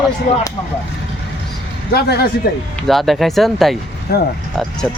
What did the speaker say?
ছিল 8 নম্বর, যা দেখাচ্ছি তাই। যা দেখাইছেন তাই। হ্যাঁ। আচ্ছা।